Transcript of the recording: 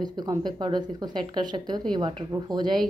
इस पर compact powder से इसको सेट कर सकते हो तो ये वाटरप्रूफ हो जाएगी।